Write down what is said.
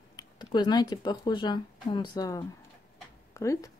Такой, знаете, похоже, он закрыт.